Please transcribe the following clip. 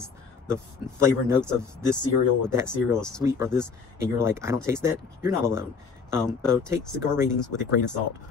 The flavor notes of this cereal or that cereal is sweet or this, and you're like, I don't taste that. You're not alone. So take cigar ratings with a grain of salt.